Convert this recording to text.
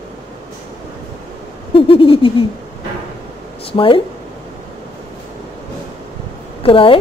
Smile. Cry.